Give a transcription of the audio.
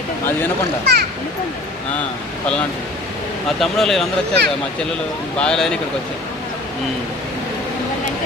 మాది వినకొండ, పల్నాడు. మా తమ్ముడు వాళ్ళు వీళ్ళందరూ వచ్చారు కదా, మా చెల్లెలు బాగాలేదని ఇక్కడికి వచ్చారు.